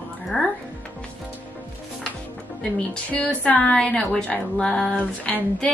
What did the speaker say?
Water. The Me Too sign, which I love. And